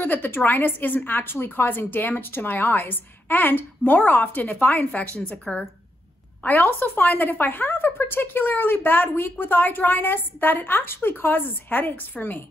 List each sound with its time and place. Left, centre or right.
0.0 s a woman's voice: left
6.4 s a woman's voice: left